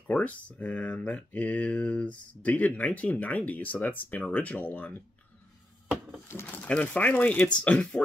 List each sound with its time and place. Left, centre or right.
0.1 s speech: centre
6.4 s speech: centre